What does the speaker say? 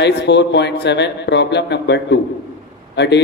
Exercise 4.7, problem number 2. A